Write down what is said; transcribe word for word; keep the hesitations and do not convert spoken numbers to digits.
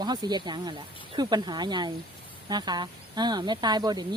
เฮาสิเฮ็ดหยังนั่นแหละคือปัญหาใหญ่นะคะอ่าแม่ตายบ่ได้มี